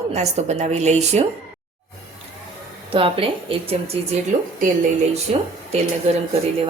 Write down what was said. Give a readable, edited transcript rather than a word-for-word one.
નાસ્તો બનાવી લઈશું. તો આપણે 1 ચમચી જેટલું તેલ લઈ લઈશું. તેલને ગરમ કરી લેવા.